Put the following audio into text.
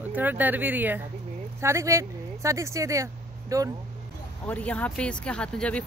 थोड़ा डर भी रही है। Sadiq wait, Sadiq stay there, don't. और यहाँ पे इसके हाथ में जब ये